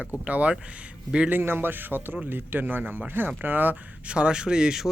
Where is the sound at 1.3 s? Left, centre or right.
Right.